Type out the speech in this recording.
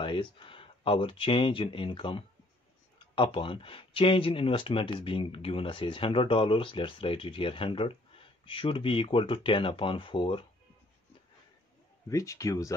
Is our change in income upon change in investment is being given us as $100. Let's write it here, 100 should be equal to 10 upon 4, which gives